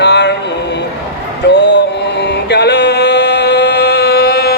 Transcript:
ท่าน จงเจริญ